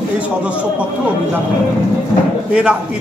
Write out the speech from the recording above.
এই সদস্যপত্র অভিযান। এর।